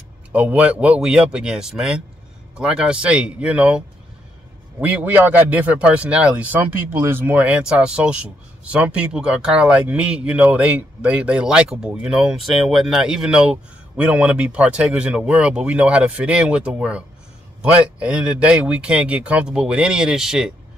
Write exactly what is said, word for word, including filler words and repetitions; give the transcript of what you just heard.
of what, what we up against, man. Like I say, you know, we, we all got different personalities. Some people is more antisocial. Some people are kinda like me, you know, they, they, they likable, you know what I'm saying, whatnot. Even though we don't wanna be partakers in the world, but we know how to fit in with the world. But at the end of the day, we can't get comfortable with any of this shit.